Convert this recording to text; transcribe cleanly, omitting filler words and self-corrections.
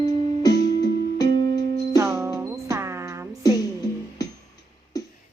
2 3 4